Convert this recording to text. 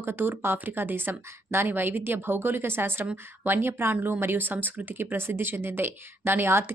ఒక తూర్పు ఆఫ్రికా దేశం. దాని వైవిధ్య భౌగోళిక శాస్త్రం, వన్యప్రాణులు మరియు సంస్కృతికి ప్రసిద్ధి చెందింది. దాని ఆర్థిక